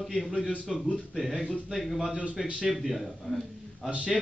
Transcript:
कि हम लोग जो इसको गूंथते हैं, गूंथने के बाद जो उसको एक शेप दिया जाता है और शेप।